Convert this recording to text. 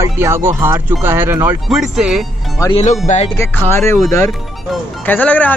Tiago हार चुका है रेनॉल्ट क्विड से और ये लोग बैठ के खा रहे उधर। कैसा लग रहा है?